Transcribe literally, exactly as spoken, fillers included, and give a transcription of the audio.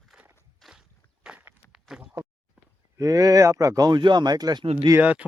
એ આપણા ઘઉં જો આમ હાઈ ક્લાસનું દી હાથ.